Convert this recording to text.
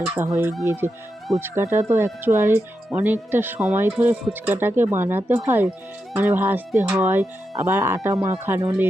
হালকা হয়ে গিয়েছে। ফুচকাটা তো অ্যাকচুয়ালি অনেকটা সময় ধরে ফুচকাটাকে বানাতে হয়, মানে ভাজতে হয়, আবার আটা মাখানো।